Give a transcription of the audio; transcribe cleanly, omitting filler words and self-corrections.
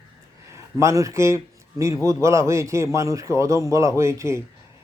মানুষকে নির্বোধ বলা হয়েছে, মানুষকে অধম বলা হয়েছে।